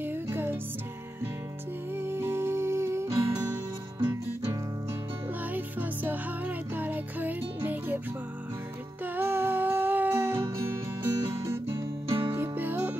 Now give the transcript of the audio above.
You go steady. Life was so hard, I thought I couldn't make it farther. You built